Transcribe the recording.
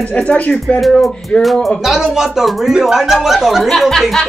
It's actually Federal Bureau of. I don't want the real. I know what the real thing.